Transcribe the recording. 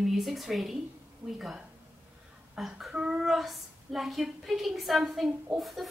Music's ready, we go. Across, like you're picking something off the